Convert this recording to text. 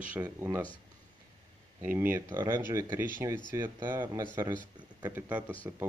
У нас имеет оранжевый, коричневый цвет, а мессеры капитатусы по